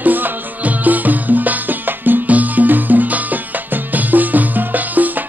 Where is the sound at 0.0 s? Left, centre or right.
Right.